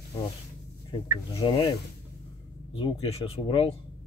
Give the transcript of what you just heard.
Вот. Чуть зажимаем. Звук я сейчас убрал.